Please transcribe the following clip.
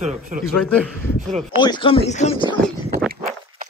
Shut up, shut up. He's right there. Shut up. Oh, he's coming, he's coming, he's coming.